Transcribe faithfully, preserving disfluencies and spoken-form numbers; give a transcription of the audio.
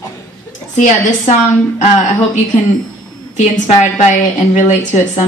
So yeah, this song, uh, I hope you can be inspired by it and relate to it some.